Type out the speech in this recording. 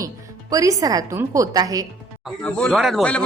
परिसरातून होत आहे. जोरात बोल.